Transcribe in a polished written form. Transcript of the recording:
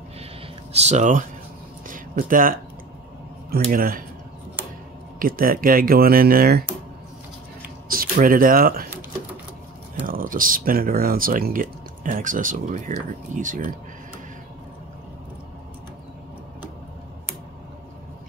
So with that, we're gonna get that guy going in there, spread it out. I'll just spin it around so I can get access over here easier.